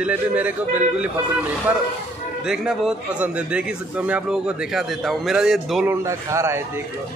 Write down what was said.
जलेबी मेरे को बिल्कुल ही पसंद नहीं, पर देखना बहुत पसंद है। देख ही सकता हूँ, मैं आप लोगों को दिखा देता हूँ। मेरा ये दो लोंडा खा रहा है, देख लो।